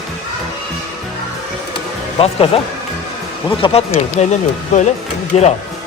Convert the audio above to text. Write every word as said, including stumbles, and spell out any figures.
Bas gaza. Bunu kapatmıyoruz, bunu ellemiyoruz. Böyle bunu geri al.